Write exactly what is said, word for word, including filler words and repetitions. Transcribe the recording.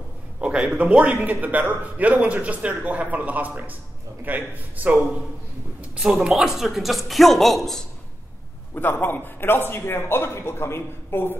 Okay, but the more you can get, the better. The other ones are just there to go have fun at the hot springs. Okay, so so the monster can just kill those without a problem. And also you can have other people coming, both.